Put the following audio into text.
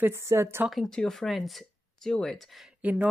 If it's talking to your friends, do it. In